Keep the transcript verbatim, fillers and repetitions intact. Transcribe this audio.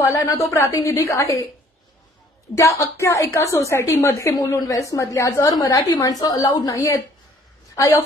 आला ना, तो प्रातिनिधिक आहे. त्या अख्ख्या एका सोसायटीमध्ये मुलुंड वेस्ट मधल्या जर मराठी माणसं अलाउड नाही आहेत, आय.